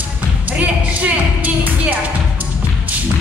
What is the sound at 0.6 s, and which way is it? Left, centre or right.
Music, centre.